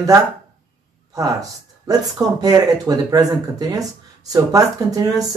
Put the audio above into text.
The past. Let's compare it with the present continuous. So past continuous.